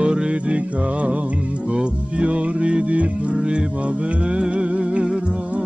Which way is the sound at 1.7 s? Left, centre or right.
Right.